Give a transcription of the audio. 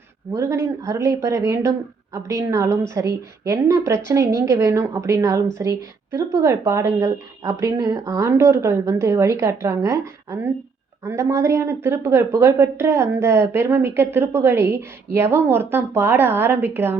முருகனின் அருளை பெற வேண்டும் அப்படின்னாலும் சரி, என்ன பிரச்சனை நீங்க வேணும் அப்படின்னாலும் சரி, திருப்புகழ் பாடுங்கள் அப்படின்னு ஆண்டோர்கள் வந்து வழிகாட்டுறாங்க. அந்த மாதிரியான திருப்புகழ் புகழ்பெற்ற அந்த பெருமைமிக்க திருப்புகழை எவன் ஒருத்தன் பாட ஆரம்பிக்கிறான்.